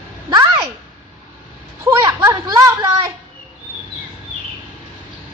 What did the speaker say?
ได้ พูดอยากเลิกก็เลิกเลย